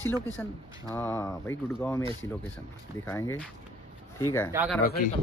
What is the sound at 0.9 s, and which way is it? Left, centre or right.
Speech, centre.